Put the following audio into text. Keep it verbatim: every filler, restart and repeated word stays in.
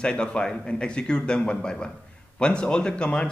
Inside the file and execute them one by one. Once all the commands